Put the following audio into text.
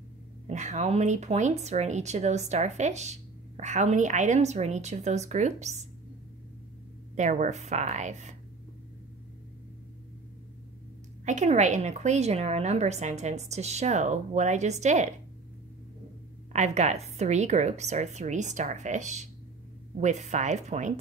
And how many points were in each of those starfish? Or how many items were in each of those groups? There were 5. I can write an equation or a number sentence to show what I just did. I've got 3 groups or 3 starfish with 5 points.